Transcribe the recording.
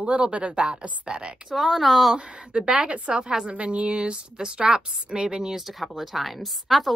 A little bit of that aesthetic. So all in all, the bag itself hasn't been used. The straps may have been used a couple of times. Not the